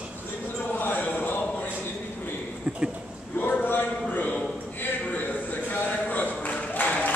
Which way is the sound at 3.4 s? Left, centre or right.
Left.